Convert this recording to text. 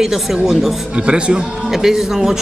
Y 2 segundos. ¿El precio? El precio son 8.